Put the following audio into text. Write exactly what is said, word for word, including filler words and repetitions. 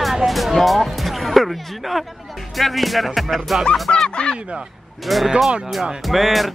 No. Originale. Che ridere. Ha smerdato una bambina. Vergogna. Merda.